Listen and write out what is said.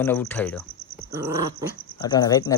મને ઉઠાડ્યો અટાણે રાતના.